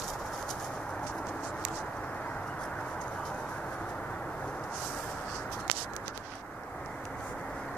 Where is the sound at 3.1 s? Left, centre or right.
Centre.